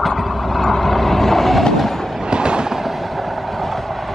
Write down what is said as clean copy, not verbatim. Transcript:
(no speech)